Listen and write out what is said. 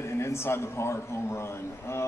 An inside the park home run.